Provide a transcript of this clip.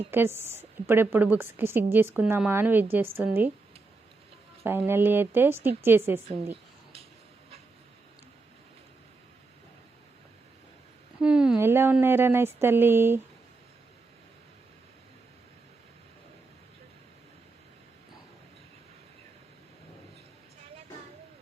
Stickers ఎప్పుడెప్పుడు బుక్స్కి stick చేసుకుందామా అని వెయిట్ చేస్తుంది. ఫైనల్లీ అయితే స్టిక్ చేసేసింది. ఎలా ఉన్నాయిరా నైస్ తల్లి?